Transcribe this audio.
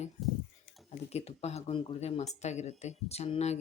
ಅದಕ್ಕೆ ತುಪ್ಪ ಹಾಕ್ಕೊಂಡು ಕುಡಿದ್ರೆ ಮಸ್ತಾಗಿರುತ್ತೆ, ಚೆನ್ನಾಗಿ.